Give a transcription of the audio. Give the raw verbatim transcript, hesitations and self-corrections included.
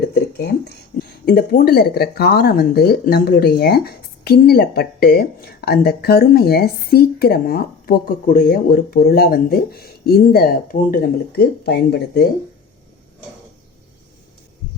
எடுத்திருக்கேன். இந்த பூண்டில் இருக்கிற காரம் வந்து நம்மளுடைய ஸ்கின்னில் பட்டு அந்த கருமையை சீக்கிரமாக போக்கக்கூடிய ஒரு பொருளாக வந்து இந்த பூண்டு நம்மளுக்கு பயன்படுது.